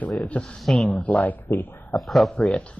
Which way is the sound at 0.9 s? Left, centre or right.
Left.